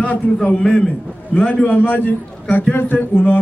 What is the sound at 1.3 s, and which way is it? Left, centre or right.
Speech, left.